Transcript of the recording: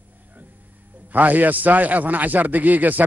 ها هي السايحة 12 دقيقة.